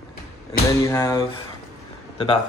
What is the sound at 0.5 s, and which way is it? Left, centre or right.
Speech, centre.